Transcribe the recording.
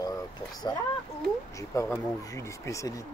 pour ça. J'ai pas vraiment vu de spécialité.